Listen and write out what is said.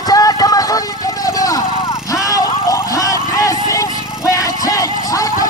Yake mazuri ikabebwa. How her dressings were changed. Hata.